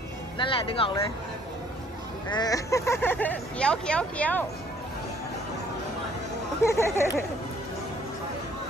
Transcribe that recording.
นั่นแหละดึงออกเลย เออ เคี้ยวเคี้ยวเคี้ยว